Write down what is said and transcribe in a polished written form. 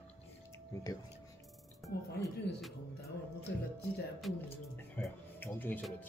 Thank you。我反而中意食紅豆，我對栗子就一般嚟喎。係啊，我好中意食栗子。